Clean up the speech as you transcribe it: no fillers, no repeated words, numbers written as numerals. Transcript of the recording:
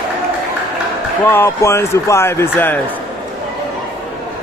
4 points to 5, he says.